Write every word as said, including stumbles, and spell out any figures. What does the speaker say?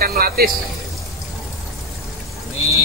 Ikan melatis. Ini.